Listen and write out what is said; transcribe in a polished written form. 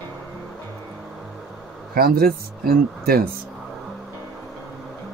Hundreds and tens.